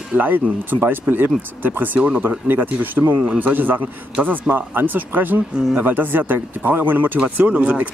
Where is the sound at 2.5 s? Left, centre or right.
Right.